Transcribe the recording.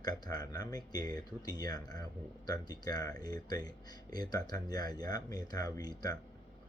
Kaṭṭhānameke dutiyaṃ āhu takkikā, etadaññāya medhāvī